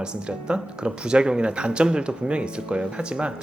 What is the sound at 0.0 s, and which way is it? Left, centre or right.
Speech, right.